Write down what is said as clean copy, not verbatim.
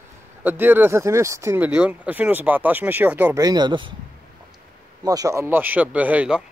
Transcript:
دير 360 مليون، 2017، ماشي 41,000، ما شاء الله شابه هايلة.